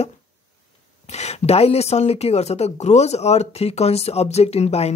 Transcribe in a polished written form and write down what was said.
डाइलेसनले के गर्छ त? Grows or thickens object in.